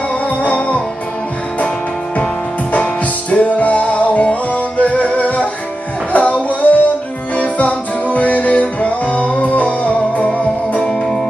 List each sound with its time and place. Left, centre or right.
0.4 s music: left
2.7 s music: left
10.8 s music: centre